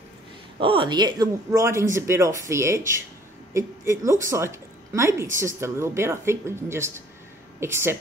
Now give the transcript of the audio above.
Oh, the writing's a bit off the edge. It looks like maybe it's just a little bit. I think we can just accept.